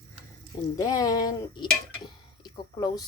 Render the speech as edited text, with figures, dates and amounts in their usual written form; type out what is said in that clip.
And then, i-close.